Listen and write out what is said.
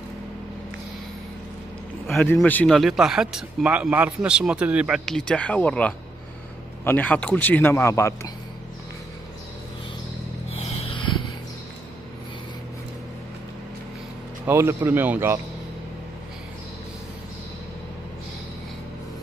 هذه الماشينه اللي طاحت ما عرفناش ال matériel اللي بعثت لي تاعها وراه. راني حاط كلشي هنا مع بعض. ها هو le premier hangar.